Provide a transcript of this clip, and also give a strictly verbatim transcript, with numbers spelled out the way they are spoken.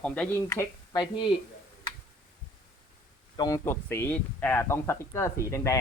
ผมจะยิงเช็คไปที่ ตรงจุดสีเอ่อตรงสติกเกอร์สีแดงๆ